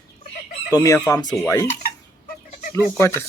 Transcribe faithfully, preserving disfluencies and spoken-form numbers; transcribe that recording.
ตัวเมียฟอร์มสวย ลูกก็จะ